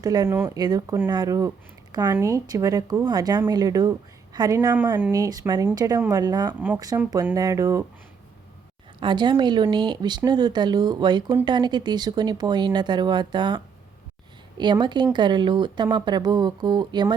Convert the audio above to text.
లను ఎదుర్కొన్నారు. కానీ చివరకు అజామిళుడు హరినామాన్ని స్మరించడం వల్ల మోక్షం పొందాడు. అజామిళుని విష్ణుదూతలు వైకుంఠానికి తీసుకుని పోయిన తరువాత యమకింకరులు తమ ప్రభువుకు యమ.